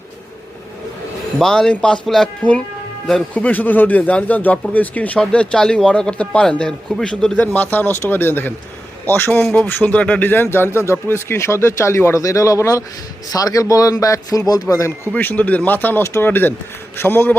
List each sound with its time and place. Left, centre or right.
1.4 s a man's voice: centre
3.3 s a man's voice: left
14.7 s speech: left
15.1 s speech: left